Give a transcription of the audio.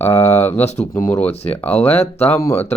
В наступному році. Але там